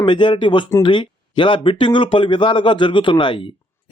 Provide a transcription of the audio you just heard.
Majority వస్తుంది. ఇలా బెట్టింగులు పలు విధాలుగా జరుగుతున్నాయి.